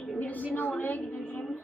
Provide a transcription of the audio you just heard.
Biz yine oraya gideceğimiz.